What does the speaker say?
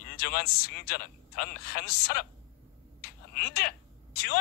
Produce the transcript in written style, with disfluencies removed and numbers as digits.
진정한 승자는 단 한 사람. 간다.